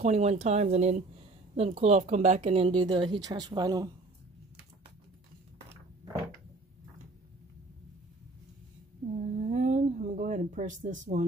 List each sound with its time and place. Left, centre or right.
0.0 s speech: right
9.2 s speech: right